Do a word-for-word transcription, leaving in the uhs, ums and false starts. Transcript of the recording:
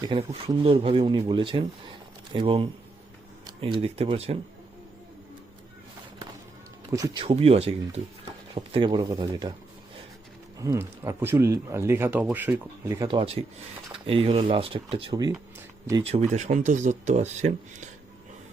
এখানে খুব সুন্দরভাবে উনি বলেছেন এবং এই যে দেখতে পাচ্ছেন প্রচুর ছবিও আছে কিন্তু, সব থেকে বড় কথা যেটা, হুম, আর প্রচুর লেখা তো অবশ্যই, লেখা তো আছেই। এই হলো লাস্ট একটা ছবি, যেই ছবিতে সন্তোষ দত্ত আসছেন।